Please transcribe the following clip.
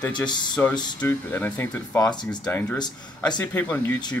They're just so stupid, and they think that fasting is dangerous. I see people on YouTube.